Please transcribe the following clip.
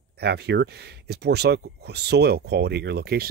have here is poor soil quality at your location.